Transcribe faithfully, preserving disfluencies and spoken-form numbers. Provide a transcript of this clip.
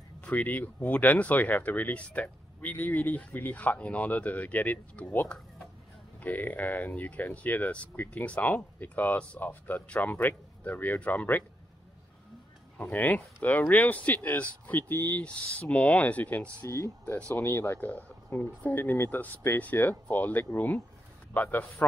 Pretty wooden, so you have to really step really, really, really hard in order to get it to work. Okay, and you can hear the squeaking sound because of the drum brake, the rear drum brake. Okay, the rear seat is pretty small, as you can see. There's only like a very limited space here for leg room, but the front